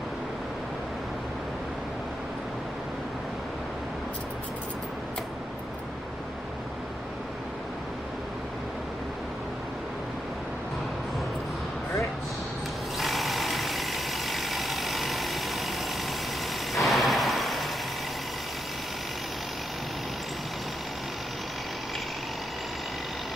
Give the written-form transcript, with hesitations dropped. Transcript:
All right.